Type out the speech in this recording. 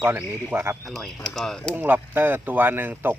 ก้อนแบบนี้ดีกว่าครับ อร่อย แล้วก็ กุ้งล็อบสเตอร์ตัวหนึ่งตก